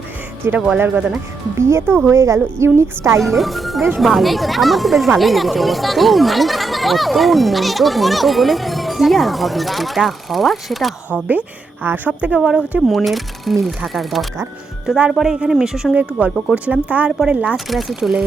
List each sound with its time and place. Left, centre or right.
0.4 s speech: right
3.2 s speech: centre
11.1 s a woman's voice: right
12.4 s speech: centre
14.8 s speech: centre
15.2 s speech: centre
16.6 s a woman's voice: right
17.1 s speech: centre
17.7 s speech: centre